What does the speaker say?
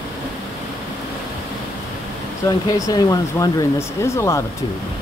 So in case anyone is wondering, this is a lavatube.